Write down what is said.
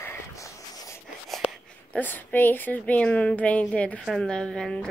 The space is being invaded from the Avengers.